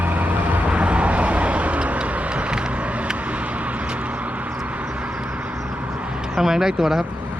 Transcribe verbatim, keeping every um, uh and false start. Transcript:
ทางแมงได้ตัวแล้วครับ